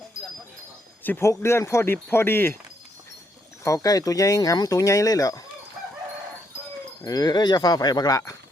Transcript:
16 เดือนพอดิบพอดี เขาใกล้ตัวใหญ่งำตัวใหญ่เลยเหรอ เอออย่าฟ้าไฟบักละ